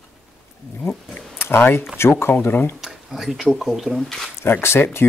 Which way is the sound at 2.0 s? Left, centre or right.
Left.